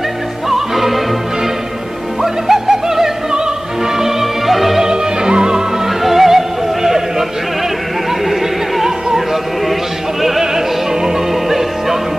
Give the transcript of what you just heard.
Mio stato, voglio questa. La gente si raduna.